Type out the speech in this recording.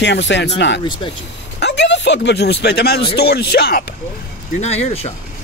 Camera saying it's not. I respect you. I don't give a fuck about your respect. I'm at the store to shop. You're not here to shop.